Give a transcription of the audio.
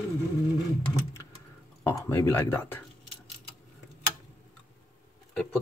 Oh, maybe like that. I put